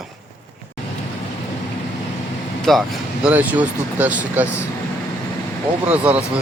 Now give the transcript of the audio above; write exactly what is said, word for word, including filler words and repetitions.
Так, до речі, ось тут теж якась образ. Зараз.